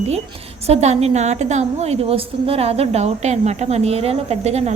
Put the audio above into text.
So దాన్ని నాటుదాము, ఇది వస్తుందో రాదో డౌటే అనమాట. మన ఏరియాలో పెద్దగా.